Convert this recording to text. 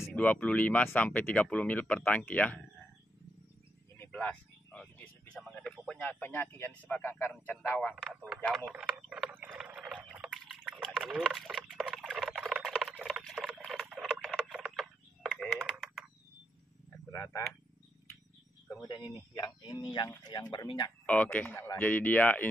25 sampai 30 mil per tangki ya. Ini belas. Ini bisa mengenai pokoknya penyakit yang disebabkan karena cendawan atau jamur. Diaduk. Oke. Rata. Kemudian ini yang berminyak. Oke. Jadi dia